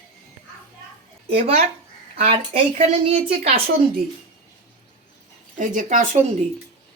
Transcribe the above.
এবার আর এইখানে নিয়েছি কাসন্দি, এই যে কাসন্দি।